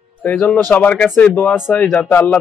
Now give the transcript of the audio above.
তো এই জন্য সবার কাছে দোয়া চাই যাতে আল্লাহ।